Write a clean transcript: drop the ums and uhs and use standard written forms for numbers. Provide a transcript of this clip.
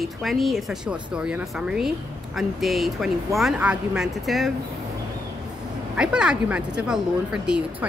20, it's a short story and a summary. On day 21, argumentative. I put argumentative alone for day 20.